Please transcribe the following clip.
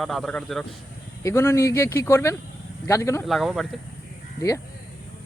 Aadhaar card xerox. এগুলো নিয়ে গিয়ে কি করবেন গাছগুলো? লাগাবো বাড়িতে। দিয়ে।